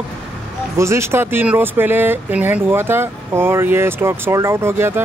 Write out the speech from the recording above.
गुज़िश्ता 3 रोज़ पहले in hand हुआ था और ये stock sold out हो गया था।